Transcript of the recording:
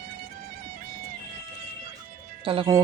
চল এখন।